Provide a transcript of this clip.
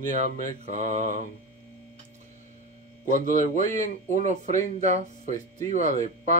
Cuando degüellen una ofrenda festiva de